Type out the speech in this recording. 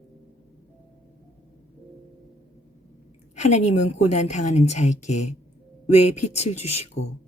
하나님은 고난 당하는 자에게 왜 빛을 주시고